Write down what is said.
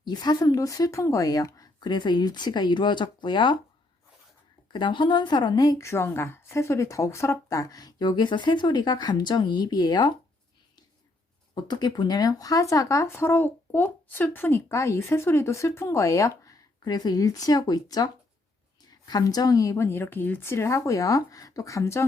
이 사슴도 슬픈 거예요. 그래서 일치가 이루어졌고요. 그 다음 헌원설원의 규원가, 새소리 더욱 서럽다. 여기에서 새소리가 감정이입이에요. 어떻게 보냐면 화자가 서럽고 슬프니까 이 새소리도 슬픈 거예요. 그래서 일치하고 있죠. 감정이입은 이렇게 일치를 하고요. 또 감정